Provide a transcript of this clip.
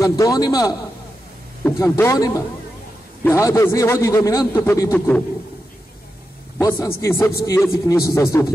Kantonima gdje HDZ vodi dominantnu politiku, bosanski i srpski jezik nisu zastupljeni.